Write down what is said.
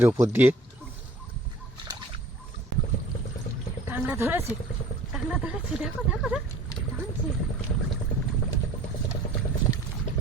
ওপর দিয়ে। কাঁকড়া ধরেছি, কাঁকড়া ধরেছি, দেখো দেখো দেখো, টানছি।